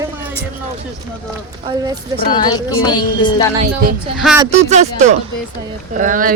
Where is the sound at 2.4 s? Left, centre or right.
Centre.